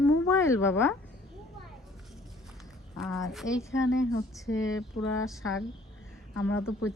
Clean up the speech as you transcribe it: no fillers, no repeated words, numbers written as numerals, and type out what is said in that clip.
Mobile বাবা। আর এইখানে হচ্ছে পুরা শাক। আমরা তো।